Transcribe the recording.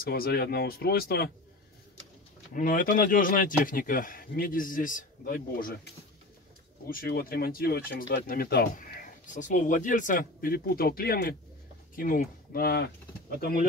Зарядного устройства. Но это надежная техника. Меди здесь, дай боже. Лучше его отремонтировать, чем сдать на металл. Со слов владельца, перепутал клеммы, кинул на аккумулятор.